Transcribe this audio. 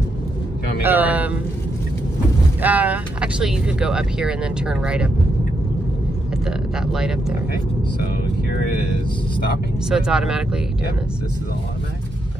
Do you want me to go right? Actually, you could go up here and then turn right up at that light up there. Okay, so here it is stopping. So it's automatically doing this? This is all automatic.